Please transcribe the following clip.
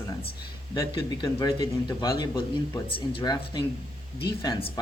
That could be converted into valuable inputs in drafting defense.